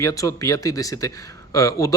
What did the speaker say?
550 ударів.